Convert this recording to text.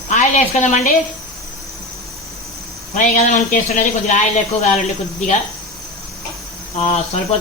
Oil వేసుకుందామండి. Fry కదా మనం చేస్తున్నది, కొద్దిగా ఆయిల్ ఎక్కువ కావాలండి, కొద్దిగా సరిపోతుంది.